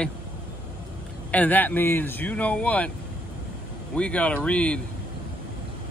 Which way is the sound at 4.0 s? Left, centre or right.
Centre.